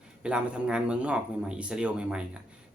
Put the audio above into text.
เวลามาทำงานเมืองนอกใหม่ๆอิสราเอลใหม่ๆนะ